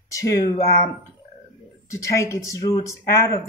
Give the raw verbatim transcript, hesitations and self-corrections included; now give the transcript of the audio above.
to, um, to take its roots out of